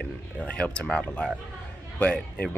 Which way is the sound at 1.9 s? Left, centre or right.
Left.